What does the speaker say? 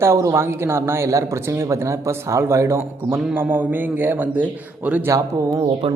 அவர் வாங்கிக்கினார்னா எல்லாரும் பிரச்சனையுமே பார்த்தீங்கன்னா இப்போ சால்வ் ஆகிடும். குமரன் மாமாவுமே இங்கே வந்து ஒரு ஜாப்பும் ஓப்பன்.